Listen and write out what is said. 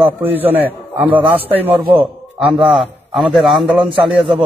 প্রয়োজনে আমরা রাস্তায় মরব, আমরা আমাদের আন্দোলন চালিয়ে যাব।